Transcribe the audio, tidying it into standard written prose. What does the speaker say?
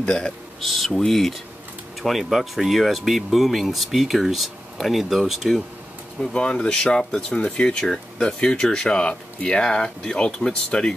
That sweet. 20 bucks for USB booming speakers. I need those too. Let's move on to the shop that's from the future. The Future Shop. Yeah, the ultimate study.